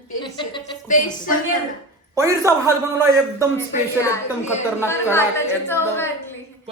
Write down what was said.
Special. पनीरचा भात बनवला, एकदम स्पेशल, एकदम खतरनाक, कडक एकदम. घातली.